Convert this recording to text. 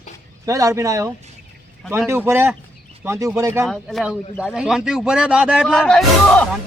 કઈ દારૂ પીને આવ્યો? શાંતિ ઉપર હે, શાંતિ ઉપર હે કાન. એટલે હું તું દાદા. શાંતિ ઉપર હે દાદા એટલે. શાંતિ.